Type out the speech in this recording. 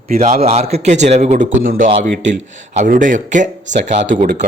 പിതാവ് ആർക്കൊക്കെ ചിലവ് കൊടുക്കുന്നുണ്ടോ ആ വീട്ടിൽ അവരുടെയൊക്കെ സക്കാത്ത് കൊടുക്കണം.